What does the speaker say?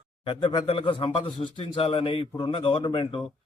పెద్ద పెద్దలకు సంపద సృష్టించాలని ఇప్పుడున్న గవర్నమెంట్.